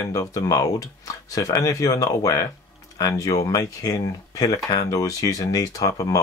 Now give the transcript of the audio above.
End of the mould. So if any of you are not aware and you're making pillar candles using these type of